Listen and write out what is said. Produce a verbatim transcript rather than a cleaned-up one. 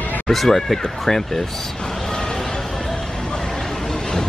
This is where I picked up Krampus.